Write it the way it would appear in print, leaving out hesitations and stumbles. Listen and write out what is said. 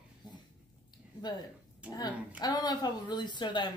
But I don't know if I would really serve that.